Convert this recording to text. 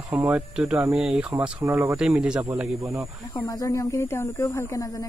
সময়তটোতো আমি এই সমাজখনৰ লগতেই মিলি যাব লাগিব ন। সমাজৰ নিয়মখিনি তেওঁলোকেও ভালকৈ নাজানে।